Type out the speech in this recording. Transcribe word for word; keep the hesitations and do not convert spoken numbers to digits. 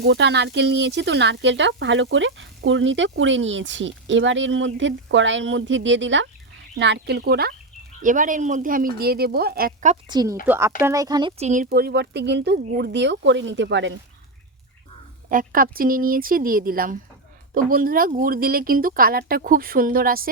গোটা নারকেল নিয়েছি, তো নারকেলটা ভালো করে কুড়নিতে কুড়ে নিয়েছি। এবার এর মধ্যে কড়াইয়ের মধ্যে দিয়ে দিলাম নারকেল কোড়া। এবার এর মধ্যে আমি দিয়ে দেব এক কাপ চিনি। তো আপনারা এখানে চিনির পরিবর্তে কিন্তু গুড় দিয়েও করে নিতে পারেন। এক কাপ চিনি নিয়েছি, দিয়ে দিলাম। তো বন্ধুরা, গুড় দিলে কিন্তু কালারটা খুব সুন্দর আসে।